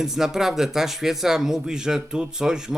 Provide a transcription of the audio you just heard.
Więc naprawdę ta świeca mówi, że tu coś